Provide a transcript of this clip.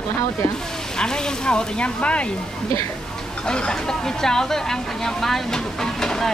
រហូតចឹង អានេះខ្ញុំថារត់ទៅញ៉ាំបាយហើយដាក់ទឹកវាចោលទៅអាំងទៅញ៉ាំបាយមុនទៅពេញខ្លួនដែរ។